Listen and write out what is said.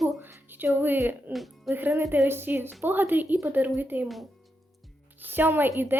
Що ви храните ось ці спогади і подаруєте йому. Сьома ідея.